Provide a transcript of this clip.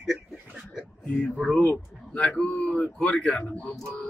ఇప్పుడు నాకు కోరిక అన్న.